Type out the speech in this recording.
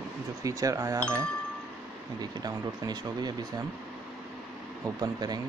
जो फीचर आया है, देखिए डाउनलोड फिनिश हो गई। अभी इसे हम ओपन करेंगे।